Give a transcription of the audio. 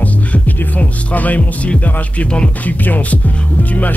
Je défonce, travaille mon style d'arrache-pied pendant que tu pionces. Ou que tu mâches.